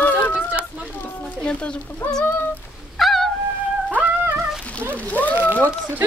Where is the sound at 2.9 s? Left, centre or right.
Centre.